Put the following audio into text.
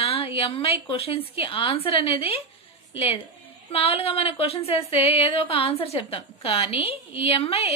ఈ అమ్మాయి క్వశ్చన్స్కి ఆన్సర్ అనేది లేదు. మామూలుగా మన క్వశ్చన్స్ వేస్తే ఏదో ఒక ఆన్సర్ చెప్తాం, కానీ ఈ అమ్మాయి.